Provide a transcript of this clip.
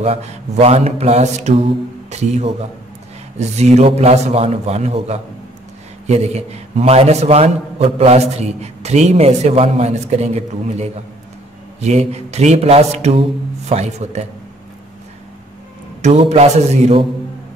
होगा, 1 प्लस 2 3 होगा, 0 प्लस 1 1 होगा। ये देखें -1 और +3, 3 में से 1 माइनस करेंगे 2 मिलेगा। ये 3 प्लस 2 5 होता है, 2 प्लस 0।